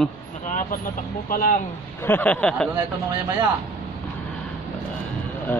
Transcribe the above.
Nakaapat na takbo pa lang. Lalo na ito mamaya-maya.